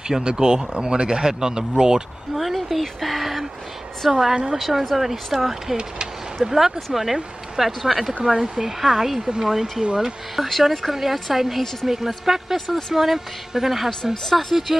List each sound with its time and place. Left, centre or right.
0.2 s speech: right
2.3 s speech: centre
10.3 s speech: centre
12.5 s speech: centre
12.9 s speech: centre